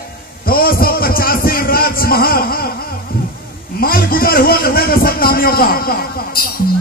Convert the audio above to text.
285 राजमहल माल गुजर हुआ करते थे सतनामियों का।